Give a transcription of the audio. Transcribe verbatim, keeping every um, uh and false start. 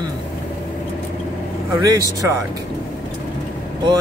A racetrack.